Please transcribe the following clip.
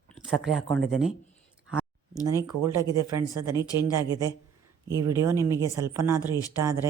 ಸಕ್ಕರೆ ಹಾಕ್ಕೊಂಡಿದ್ದೀನಿ. ನನಗೆ ಕೋಲ್ಡ್ ಆಗಿದೆ ಫ್ರೆಂಡ್ಸ್, ದನಿ ಚೇಂಜ್ ಆಗಿದೆ. ಈ ವಿಡಿಯೋ ನಿಮಗೆ ಸ್ವಲ್ಪನಾದರೂ ಇಷ್ಟ ಆದರೆ.